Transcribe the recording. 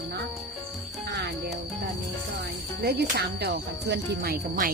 เนาะ เดี๋ยวตอนนี้ก็เหลืออยู่สามดอกค่ะส่วนที่ใหม่กับใหม่